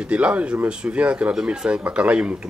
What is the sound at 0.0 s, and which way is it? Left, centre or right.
Speech, right.